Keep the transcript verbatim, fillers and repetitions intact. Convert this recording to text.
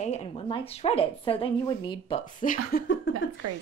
And one likes shredded. So then you would need both. That's crazy.